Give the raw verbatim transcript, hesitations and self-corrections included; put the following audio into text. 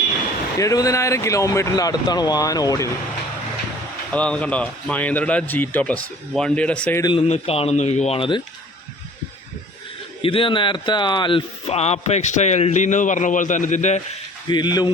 എഴുപതിനായിരം കിലോമീറ്ററിന്റെ അടുത്താണ് വാഹനം ഓടിയത്. അതാണ് കണ്ടോ, മഹീന്ദ്രയുടെ ജീറ്റോ പ്ലസ്. വണ്ടിയുടെ സൈഡിൽ നിന്ന് കാണുന്ന വ്യൂ ആണത്. ഇത് ഞാൻ നേരത്തെ ആ അൽഫ് app extra L D എന്ന് പറഞ്ഞ പോലെ തന്നെ ഇതിന്റെ ഗ്രില്ലും.